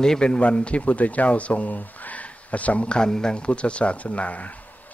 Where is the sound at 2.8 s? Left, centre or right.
Left.